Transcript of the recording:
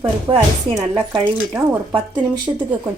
பருப்பு அரிசியை நல்லா கழுவிட்டோம். ஒரு 10 நிமிஷத்துக்கு கொஞ்சம்.